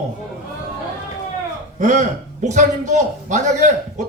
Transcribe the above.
예, 목사님도 만약에.